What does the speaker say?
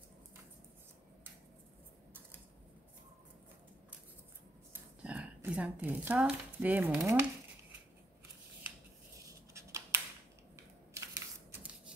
자, 이 상태에서 네모.